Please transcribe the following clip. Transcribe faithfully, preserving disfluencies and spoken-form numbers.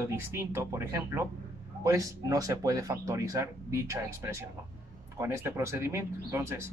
Distinto, por ejemplo, pues no se puede factorizar dicha expresión, ¿no? Con este procedimiento. Entonces,